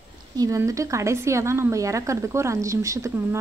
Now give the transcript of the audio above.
இது வந்துட்டு கடைசியாக தான் நம்ம இறக்கிறதுக்கு ஒரு 5 நிமிஷத்துக்கு முன்னாடி.